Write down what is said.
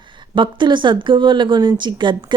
భక్తులు సద్గురువుల గురించి.